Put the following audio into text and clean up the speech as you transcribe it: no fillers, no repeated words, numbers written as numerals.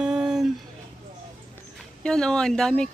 Yan oh, ang dami.